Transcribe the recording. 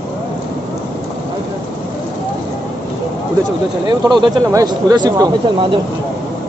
उधर चल, उधर चल, थोड़ा उधर चलना महेश, उधर शिफ्ट हो। चल महादेव।